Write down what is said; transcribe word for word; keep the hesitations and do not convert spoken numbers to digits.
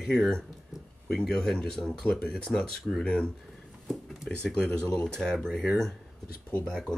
Here, we can go ahead and just unclip it. It's not screwed in. Basically, there's a little tab right here. We'll just pull back on.